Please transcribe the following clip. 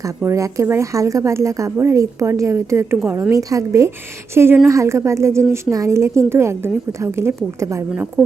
কাপড়ের, একেবারে হালকা পাতলা কাপড়। আর ঈদ পর যেহেতু একটু গরমই থাকবে, সেই জন্য হালকা পাতলা জিনিস না নিলে কিন্তু একদমই কোথাও গেলে পরতে পারবো না। খুব।